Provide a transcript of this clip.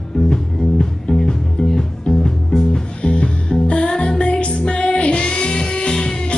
And it makes me.